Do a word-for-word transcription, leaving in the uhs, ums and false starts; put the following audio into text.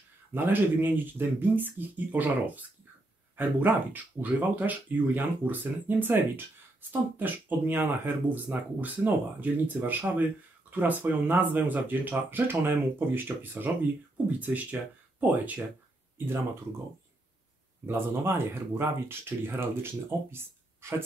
Należy wymienić Dębińskich i Ożarowskich. Herbu Rawicz używał też Julian Ursyn Niemcewicz, stąd też odmiana herbu w znaku Ursynowa, dzielnicy Warszawy, która swoją nazwę zawdzięcza rzeczonemu powieściopisarzowi, publicyście, poecie i dramaturgowi. Blazonowanie herbu Rawicz, czyli heraldyczny opis,